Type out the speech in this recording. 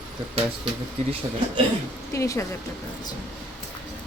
এটার প্রাইস পড়বে 30,000 টাকা। 30,000 টাকা, আচ্ছা।